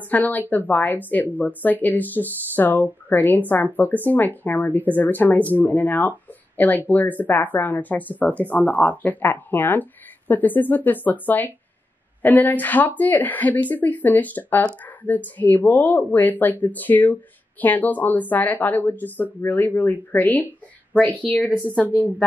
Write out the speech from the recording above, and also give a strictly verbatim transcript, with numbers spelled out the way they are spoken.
It's kind of like the vibes it looks like. It is just so pretty. And sorry, I'm focusing my camera because every time I zoom in and out, it like blurs the background or tries to focus on the object at hand. But this is what this looks like. And then I topped it. I basically finished up the table with like the two candles on the side. I thought it would just look really, really pretty. Right here, this is something that